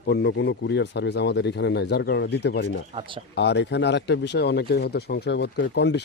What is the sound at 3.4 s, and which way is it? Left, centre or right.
Speech, left.